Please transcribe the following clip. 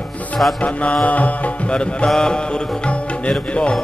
ست نام کرتا پرکھ نربھؤ۔